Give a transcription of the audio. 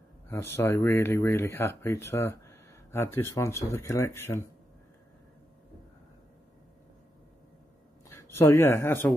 I say really, really happy to add this one to the collection. So yeah, as always,